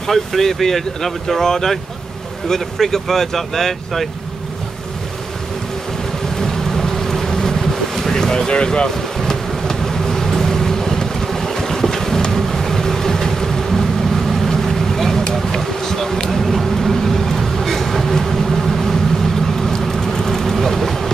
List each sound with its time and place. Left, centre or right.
0.0 s speech: centre
6.3 s boat: centre
8.8 s vehicle: centre
12.3 s boat: centre
15.6 s bee: centre
16.3 s vehicle: centre